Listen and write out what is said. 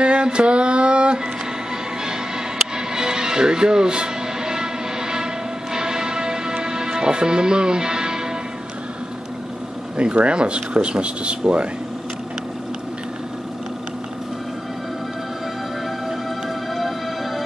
Santa! There he goes. Off into the moon. And Grandma's Christmas display.